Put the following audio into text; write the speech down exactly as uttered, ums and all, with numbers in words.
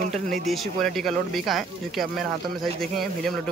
Quintal नई देशी quality का लोट बिका है, जो कि आप मेरे हाथों में साइज देखेंगे, मीडियम लोट।